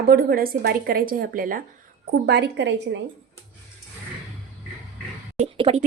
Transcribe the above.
आबडधोबड असे बारीक करायचे आहे आपल्याला, खूप बारीक करायचे नाही. एक वाटी.